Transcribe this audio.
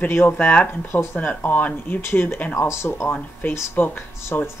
Video of that and posting it on YouTube and also on Facebook. So it's